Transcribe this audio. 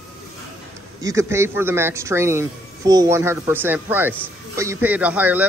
You could pay for the max training full 100% price, but you pay at a higher level.